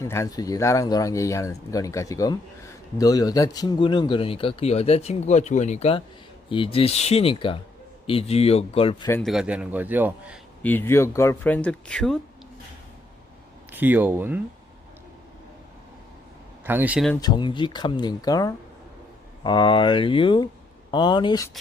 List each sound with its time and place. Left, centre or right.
0.0 s speech: centre
9.0 s a man's voice: centre
10.6 s speech: centre
13.7 s speech: centre
16.6 s a man's voice: centre
17.2 s speech: centre